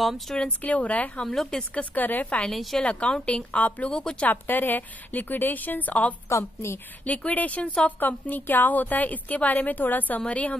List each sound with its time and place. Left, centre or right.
0.5 s a woman's voice: left
1.2 s speech: centre
1.6 s a woman's voice: left
2.5 s a woman's voice: centre
2.8 s a woman's voice: left
3.5 s a woman's voice: left
3.9 s speech: centre
4.3 s a woman's voice: left
6.2 s a woman's voice: left
7.1 s a woman's voice: left